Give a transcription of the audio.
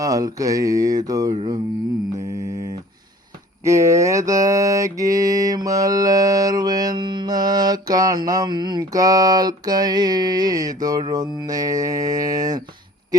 കൈ തൊഴുന്നേ. കേതകി മലർവെന്ന കണം കാൽ കൈ തൊഴുന്നേ.